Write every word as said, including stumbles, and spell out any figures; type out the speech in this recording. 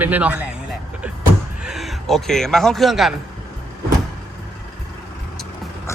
ล็กน้อย ไม่แรงไม่แรง ๆโอเค มาห้องเครื่องกัน